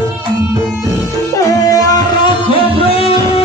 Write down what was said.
Warogo.